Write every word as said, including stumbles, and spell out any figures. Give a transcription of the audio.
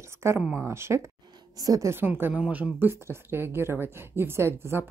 Кармашек. С этой сумкой мы можем быстро среагировать и взять в запас.